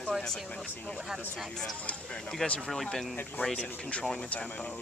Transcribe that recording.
Forward to what happens next. You guys have really been great at controlling the tempo.